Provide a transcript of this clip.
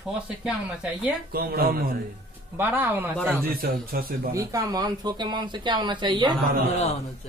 6 से क्या होना चाहिए? कम होना चाहिए, बड़ा होना चाहिए। जी सर, 6 से बड़ा। बी का मान 6 के मान से क्या होना चाहिए? बड़ा होना चाहिए।